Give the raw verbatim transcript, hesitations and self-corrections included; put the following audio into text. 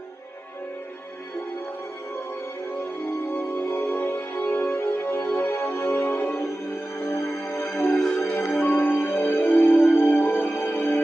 (no speech)